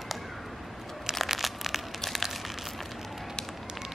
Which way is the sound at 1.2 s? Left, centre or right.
Centre.